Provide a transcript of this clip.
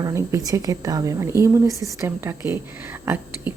অনেক বেছে খেতে হবে, মানে ইমিউন সিস্টেমটাকে।